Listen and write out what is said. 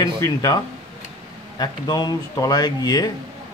পিনটা একদম তলায় গিয়ে।